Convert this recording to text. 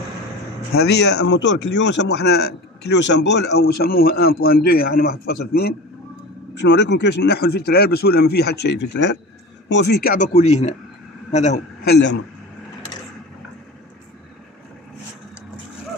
هذه موتور كليو نسموه إحنا كليو Symbol أو يسموه 1.2، يعني 1.2. باش نوريكم كيفاش نحو ال filtre à air بسهولة، ما فيه حتى شيء. ال filtre à air هو فيه كعبه collier هنا، هذا هو حل.